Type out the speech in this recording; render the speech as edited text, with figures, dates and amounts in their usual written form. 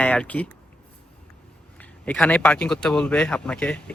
আর কি। এখানেই পার্কিং করতে বলবে আপনাকে।